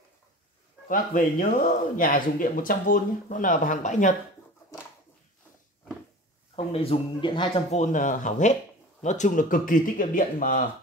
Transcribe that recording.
Các bác về nhớ nhà dùng điện 100V nhé, nó là hàng bãi Nhật. Không để dùng điện 200V là hỏng hết. Nói chung là cực kỳ tiết kiệm điện mà.